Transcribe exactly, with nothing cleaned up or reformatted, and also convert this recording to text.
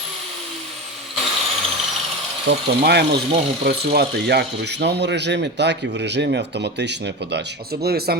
Тобто маємо змогу працювати як в ручному режимі, так і в режимі автоматичної подачі. Особливість саме